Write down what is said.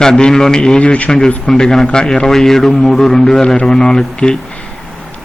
దీనిలోని ఏజ్ విషయం చూసుకుంటే కనుక 27/3/2024కి.